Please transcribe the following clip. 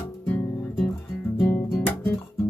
(no speech)